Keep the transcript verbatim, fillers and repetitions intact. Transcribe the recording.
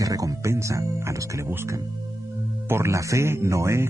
Que recompensa a los que le buscan. Por la fe, Noé,